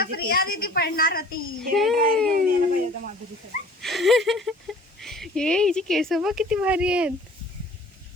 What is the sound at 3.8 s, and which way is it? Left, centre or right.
Speech, centre.